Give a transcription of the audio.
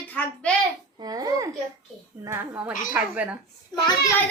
থাকবে? হ্যাঁ। ওকে ওকে। না, মামাজি থাকবে না। মামাজি।